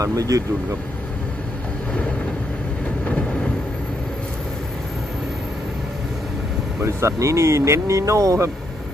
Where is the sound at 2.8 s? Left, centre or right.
Left.